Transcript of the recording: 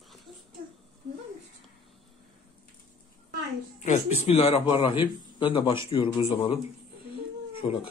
Hayır. Evet, Bismillahirrahmanirrahim. Ben de başlıyorum Özlem Hanım. Şöyle.